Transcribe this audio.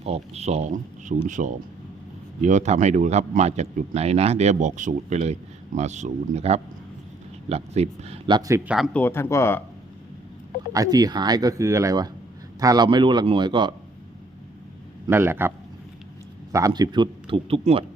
ออก202เดี๋ยวทำให้ดูครับมาจากจุดไหนนะ เดี๋ยวบอกสูตรไปเลยมาศูนย์นะครับ หลักสิบหลักสิบสามตัวท่านก็ ไอที่หายก็คืออะไรวะ ถ้าเราไม่รู้หลักหน่วยก็ นั่นแหละครับ30ชุดถูกทุกงวด